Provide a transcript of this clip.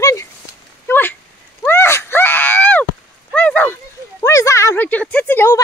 Wai, wai, za, alo kighi thetsü leu va.